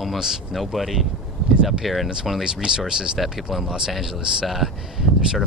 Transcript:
Almost nobody is up here, and it's one of these resources that people in Los Angeles, they're sort of